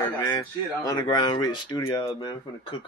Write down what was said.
Man. Underground Rich Studios, man. We finna cook.